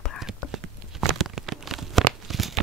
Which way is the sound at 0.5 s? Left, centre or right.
Right.